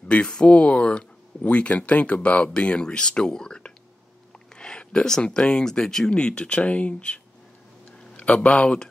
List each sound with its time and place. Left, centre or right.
0.1 s a man's voice: left